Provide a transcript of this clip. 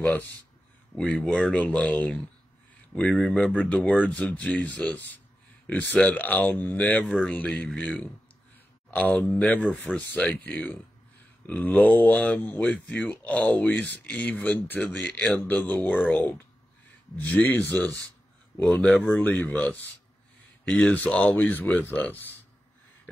Us. We weren't alone. We remembered the words of Jesus, who said, "I'll never leave you. I'll never forsake you. Lo, I'm with you always, even to the end of the world." Jesus will never leave us. He is always with us.